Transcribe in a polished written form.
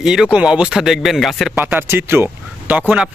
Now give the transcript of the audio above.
এরকম অবস্থা দেখবেন গাছের পাতার চিত্র, তখন।